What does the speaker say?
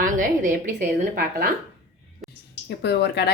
வாங்க இதை எப்படி செய்யறதுன்னு பார்க்கலாம். இப்போ ஒரு கடாய்.